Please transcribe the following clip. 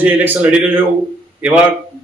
જે ઇલેક્શન લડી રહ્યો છે એવા.